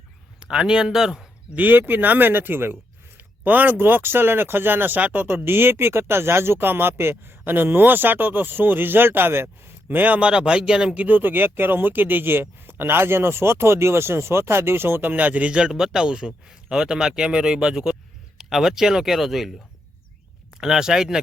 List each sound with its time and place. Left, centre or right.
0.3 s speech: centre
1.5 s speech: right
3.2 s speech: right
4.9 s speech: right
5.3 s speech: right
9.9 s speech: right
10.2 s speech: right
10.9 s speech: right
15.1 s speech: right
15.4 s speech: right
18.3 s speech: centre
20.6 s speech: centre